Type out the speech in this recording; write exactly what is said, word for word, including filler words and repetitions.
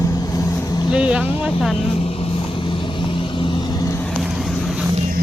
เหลืองว่าสัน